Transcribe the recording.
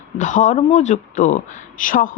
ধর্মযুক্ত।